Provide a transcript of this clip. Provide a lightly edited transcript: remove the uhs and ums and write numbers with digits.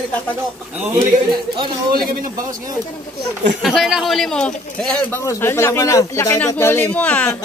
Nanguhuli kami ng bangos ngayon. Asan yung nahuli mo? Eh, bangos, may Ang laki, palaman na. Laki ng huli mo ah.